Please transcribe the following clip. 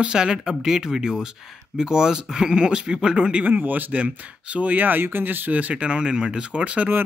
Salad update videos, because most people don't even watch them. So yeah, you can just sit around in my Discord server.